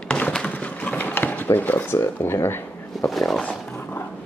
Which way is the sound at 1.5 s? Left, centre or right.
Left.